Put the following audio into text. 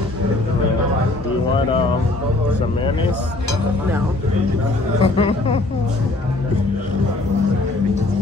Do you want some mayonnaise? No.